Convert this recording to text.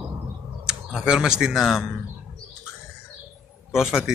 Αναφέρομαι στην πρόσφατη